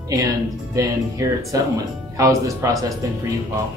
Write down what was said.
And then here at Settlement. How has this process been for you, Paul?